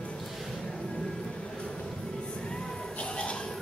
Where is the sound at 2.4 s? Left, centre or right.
Left.